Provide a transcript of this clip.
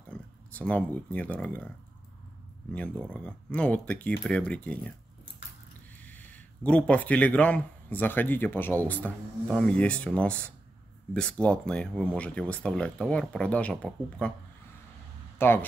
Цена будет недорогая. Недорого. Ну, вот такие приобретения. Группа в Telegram. Заходите, пожалуйста. Там есть у нас бесплатные. Вы можете выставлять товар, продажа, покупка. Также.